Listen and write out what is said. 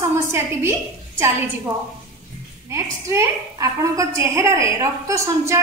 ସମସ୍ୟାଟି ବି ଚାଲିଯିବ। ନେକ୍ସଟରେ ଆପଣଙ୍କ ଚେହେରାରେ ରକ୍ତ ସଞ୍ଚାଳନ।